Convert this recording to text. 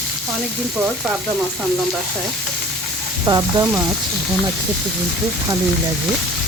অনেকদিন পর পাবদা মাছ আনলাম বাসায়। পাবদা মাছ ভুনা খেতে কিন্তু ভালোই লাগে।